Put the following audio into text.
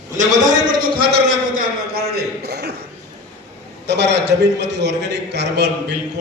અને વધારે પડતું ખાતર નાખવાના કારણે તમારા જમીનમાંથી ઓર્ગેનિક કાર્બન બિલકુલ.